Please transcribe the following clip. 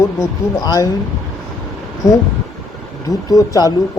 নতুন আইন খুব দ্রুত চালু।